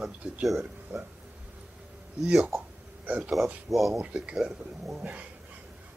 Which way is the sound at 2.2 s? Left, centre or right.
Centre.